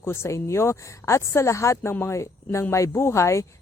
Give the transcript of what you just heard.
Ko sa inyo at sa lahat ng may buhay.